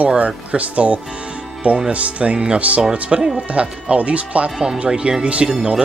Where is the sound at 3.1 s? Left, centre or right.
Right.